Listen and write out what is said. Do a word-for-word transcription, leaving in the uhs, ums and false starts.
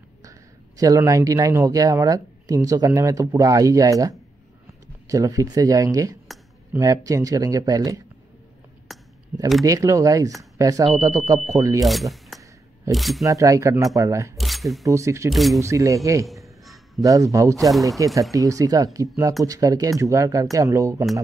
चलो ninety nine हो गया हमारा, तीन सौ करने में तो पूरा आ ही जाएगा। चलो फिर से जाएंगे, मैप चेंज करेंगे पहले। अभी देख लो गाइस, पैसा होता तो कब खोल लिया होता। अभी कितना ट्राई करना पड़ रहा है, सिर्फ to sixty two you see लेके, दस वाउचर लेके, thirty you see का कितना कुछ करके जुगाड़ करके हम लोगों को करना।